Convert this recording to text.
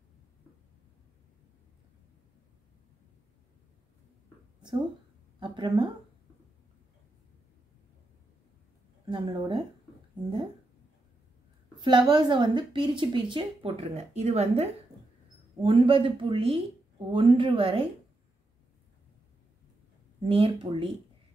So அப்புறமா நம்மளோட இந்த ஃப்ளவர்ஸை வந்து பிரித்து பிரித்து போட்டுருங்க. இது வந்து 9.1 வரை நேர்புள்ளி.